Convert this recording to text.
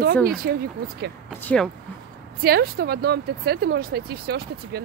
Удобнее, чем в Якутске. Чем? Тем, что в одном ТЦ ты можешь найти все, что тебе